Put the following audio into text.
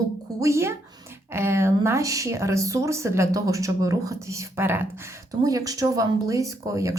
Блокує наші ресурси для того, щоб рухатись вперед. Тому, якщо вам близько, якщо